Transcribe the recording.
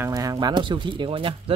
Hàng này hàng bán ở siêu thị đấy các bác nhá. Rất.